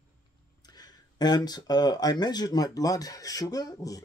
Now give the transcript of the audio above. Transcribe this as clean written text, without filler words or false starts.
And I measured my blood sugar. It was